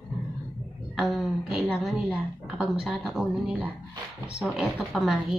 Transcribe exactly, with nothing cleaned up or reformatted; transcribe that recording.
Ang kailangan nila kapag masakit ang ulo nila. So, eto pamahid.